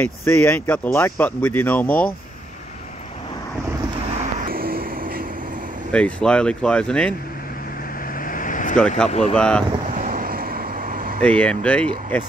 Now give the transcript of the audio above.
See, you ain't got the like button with you no more. He's slowly closing in. It's got a couple of EMD